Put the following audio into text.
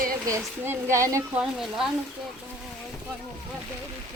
ભેંસને ને ગાયને ખોણ મેળવાનું છે, તો હું ખોણ મૂકવા જઈ રહી છું.